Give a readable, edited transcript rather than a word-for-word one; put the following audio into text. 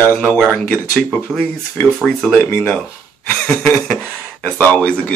Guys know where I can get it cheaper, please feel free to let me know. That's always a good